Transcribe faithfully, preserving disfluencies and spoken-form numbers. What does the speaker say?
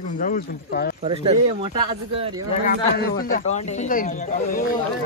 मोठा अजगर.